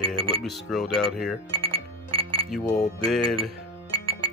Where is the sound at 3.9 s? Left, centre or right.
Centre.